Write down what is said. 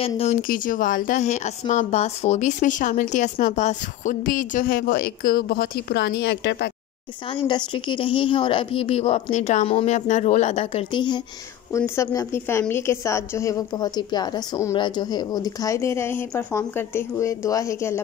अंदर उनकी जो वालदा हैं अस्मा अब्बास, वो भी इसमें शामिल थी। अस्मा अब्बास ख़ुद भी जो है वो एक बहुत ही पुरानी एक्टर पाकिस्तान इंडस्ट्री की रही हैं और अभी भी वो अपने ड्रामों में अपना रोल अदा करती हैं। उन सब ने अपनी फैमिली के साथ जो है वो बहुत ही प्यारा सा उम्रा जो है वो दिखाई दे रहे हैं परफॉर्म करते हुए। दुआ है कि अल्लाह।